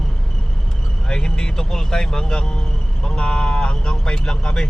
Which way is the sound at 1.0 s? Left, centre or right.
Left.